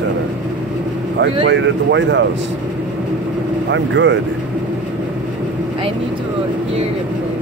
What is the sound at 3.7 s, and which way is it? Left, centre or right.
Speech, right.